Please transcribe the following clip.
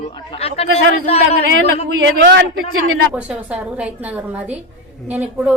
ఒక్కసారి చూడంగానే నాకు ఏదో అనిపించింది. నాకు. పోషవ సారు, రైతు నగర్ మాది. నేను ఇప్పుడు.